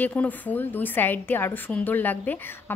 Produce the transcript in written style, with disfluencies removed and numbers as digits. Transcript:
যে কোনো ফুল দুই সাইড দিয়ে আরও সুন্দর লাগবে।